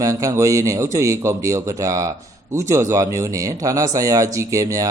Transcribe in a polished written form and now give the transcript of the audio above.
မံခန့်ခွဲရေးနှင့်အုပ်ချုပ်ရေးကော်မတီဥက္ကဋ္ဌဦးကျော်စွာမျိုးနှင့်ဌာနဆိုင်ရာအကြီးအကဲများ။